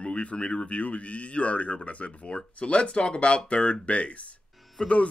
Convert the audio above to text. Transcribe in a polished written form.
Movie for me to review. You already heard what I said before. So let's talk about Third Base. For those